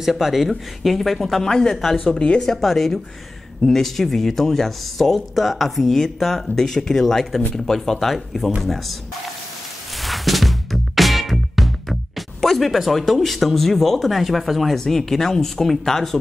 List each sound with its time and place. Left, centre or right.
0.0 s speech: centre
2.0 s speech: centre
2.4 s speech: centre
9.9 s music: centre